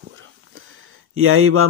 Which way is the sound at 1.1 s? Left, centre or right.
Right.